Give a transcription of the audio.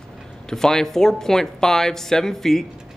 To find 4.57 feet,